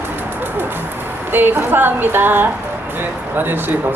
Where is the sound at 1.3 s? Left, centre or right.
Right.